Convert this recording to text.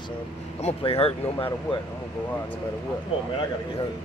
I'm gonna play hurt no matter what. I'm gonna go hard no matter what. Come on, man. I gotta get hurt.